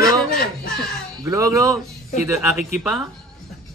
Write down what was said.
Gloglo, qui est de Arequipa.